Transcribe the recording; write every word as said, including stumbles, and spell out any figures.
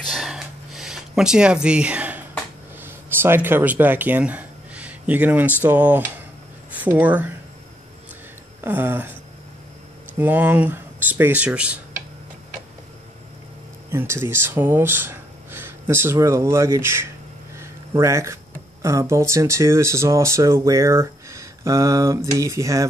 Once you have the side covers back in, you're going to install four uh, long spacers into these holes. This is where the luggage rack uh, bolts into. This is also where uh, the if you have